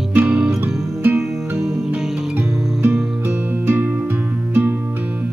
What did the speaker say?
北国の。